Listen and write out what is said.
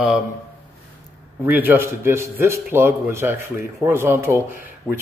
Readjusted this. This plug was actually horizontal, which